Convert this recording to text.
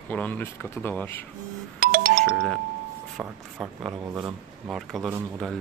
Buranın üst katı da var. Şöyle farklı farklı arabaların, markaların modelleri.